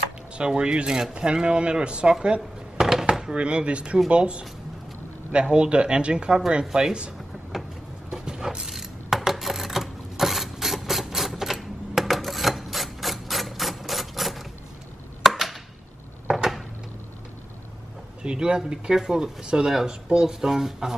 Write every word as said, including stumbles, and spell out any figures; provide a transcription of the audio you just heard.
So we're using a ten millimeter socket to remove these two bolts that hold the engine cover in place. So you do have to be careful so that those bolts don't uh,